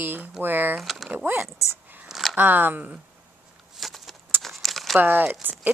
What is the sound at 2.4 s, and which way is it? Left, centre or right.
Speech, right.